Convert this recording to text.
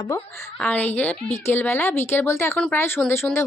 আর এই যে বিকেলবেলা, বিকেল বলতে এখন প্রায় সন্ধে সন্ধে।